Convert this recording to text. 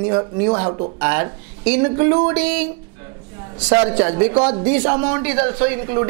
New have to add including surcharge, because this amount is also including.